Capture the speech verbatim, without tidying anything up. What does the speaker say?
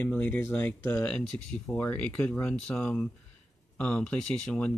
Emulators like the N sixty-four. It could run some um, PlayStation one.